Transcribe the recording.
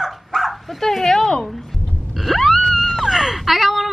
What the hell? I got one of